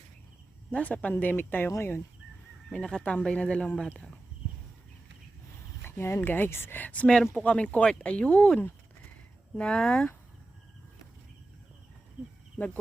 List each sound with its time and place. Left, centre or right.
0.7 s speech: centre
2.7 s speech: centre
5.8 s speech: left; by 10.1 s centre
12.5 s speech: centre